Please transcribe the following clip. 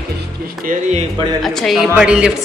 Stair ये बड़ी। अच्छा, ये बड़ी लिफ्ट।